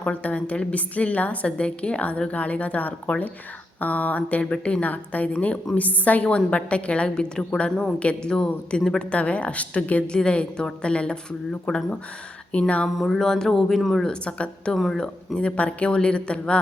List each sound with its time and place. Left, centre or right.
0.0 s a woman's voice: left
13.0 s speech: centre
14.0 s a woman's voice: centre
14.7 s a woman's voice: centre